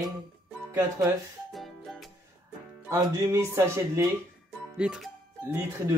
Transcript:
4 œufs, un demi sachet de lait, litre de